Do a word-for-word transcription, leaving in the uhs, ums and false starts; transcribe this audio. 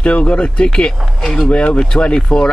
Still got a ticket. It'll be over twenty-four.